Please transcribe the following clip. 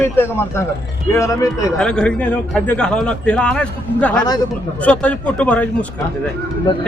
मिळतंय का मला सांगा, वेळेला मिळतंय का? त्याला घरी नेल्यावर खाद्य घालावं लागतं, ह्याला आणायचं कुठून? आणायचं कुठून? स्वतःचे पोट भरायची मुश्किल आहे.